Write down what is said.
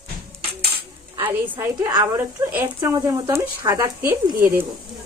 আর এই সাইডে আবার একটু 1 চামচের মতো আমি সাদা তেল দিয়ে দেব।